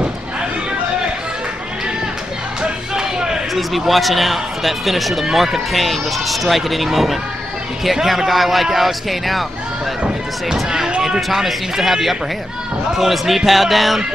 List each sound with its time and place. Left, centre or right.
2.6 s music: centre
3.5 s speech: centre
10.0 s a sound: centre
11.0 s speech: centre